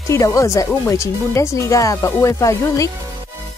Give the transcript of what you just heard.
Thi đấu ở giải U19 Bundesliga và UEFA Youth League.